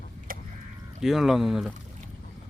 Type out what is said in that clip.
ജീവനുള്ളതെന്ന് തോന്നുന്നല്ലോ.